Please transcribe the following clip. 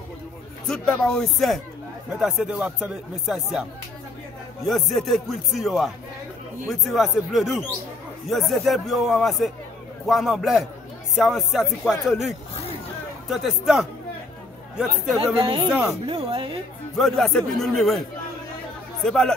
Tout pèp ayisyen, mwen ta swete w ap tande mesaj sa. Yo jete kilti yo a. Kilti yo a se vodou. Yo jete l pou yo ranmase kwa manblè, sa yon sati katolik, pwotestan. Yo ti te vle mizan. Vodou a se pou nou li ye. Se pa lòt.